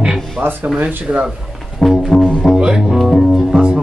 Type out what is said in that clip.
Passa que amanhã a gente grava. Oi? Passa pra